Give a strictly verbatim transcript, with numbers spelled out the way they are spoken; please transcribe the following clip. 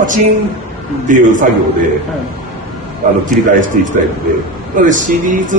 パチンっていう作業で、あの切り替えしていきたいので、なのでシリーズ。